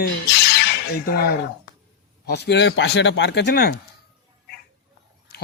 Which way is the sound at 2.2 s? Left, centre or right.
Left.